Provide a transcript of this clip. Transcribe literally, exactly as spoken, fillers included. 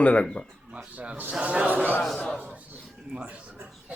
মনে রাখবা।